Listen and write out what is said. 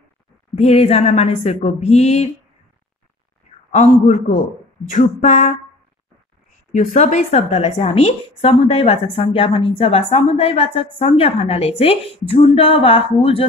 धेरैजना मानिसहरूको भिड, अङ्गुरको झुप्पा, यो सबै शब्दलाई चाहिँ हामी समुदायवाचक संज्ञा भनिन्छ। वा समुदायवाचक संज्ञा भन्नाले चाहिँ झुन्ड वा हुल।